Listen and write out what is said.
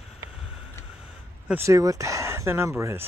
Let's see what the number is.